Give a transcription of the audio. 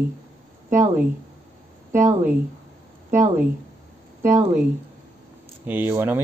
Belly, belly, belly, belly. Y bueno.